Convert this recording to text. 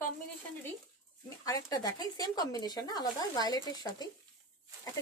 কম্বিনেশনেরই আমি আরেকটা দেখাই, সেম কম্বিনেশন না, আলাদা, ভায়োলেটের সাথেই একটা।